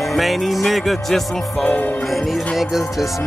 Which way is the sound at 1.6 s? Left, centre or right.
Left.